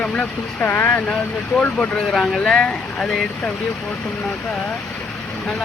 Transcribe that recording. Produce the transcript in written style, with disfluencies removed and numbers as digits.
புதுசாக நான் இந்த தோல் போட்டிருக்கிறாங்கல்ல, அதை எடுத்து அப்படியே போட்டோம்னாக்கா நல்லா.